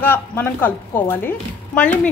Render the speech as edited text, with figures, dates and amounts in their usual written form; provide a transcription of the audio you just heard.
మనం కలుపుకోవాలి. మళ్ళీ.